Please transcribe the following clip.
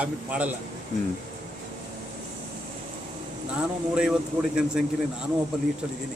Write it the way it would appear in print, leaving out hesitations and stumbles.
Vomit ಮಾಡಲ್ಲ. ನಾನು 150 ಕೋಟಿ ಜನಸಂಖ್ಯೆಯಲ್ಲಿ ನಾನು ಒಬ್ಬ ಲೀಸ್ಟಲ್ಲಿ ಇದ್ದೀನಿ.